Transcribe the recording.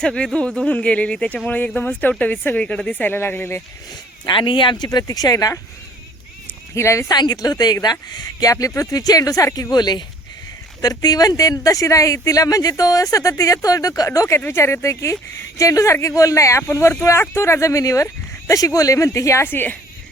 सगळी धूळ धुवून गेलेली, त्याच्यामुळे एकदमच टवटवीत सगळीकडे दिसायला लागलेले. आणि ही आमची प्रतीक्षा आहे ना, हिला मी सांगितलं होतं एकदा की आपली पृथ्वी चेंडूसारखी गोल आहे, तर ती म्हणते तशी नाही. तिला म्हणजे तो सतत तिच्या तो डोक्यात विचार येतोय की चेंडूसारखी गोल नाही, आपण वर्तुळ आखतो ना जमिनीवर तशी गोल आहे म्हणते ही अशी.